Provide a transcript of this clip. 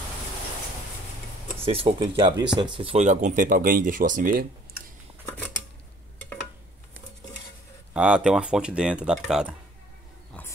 Não sei se foi o cliente que abriu, se foi algum tempo alguém deixou assim mesmo. Ah, tem uma fonte dentro adaptada.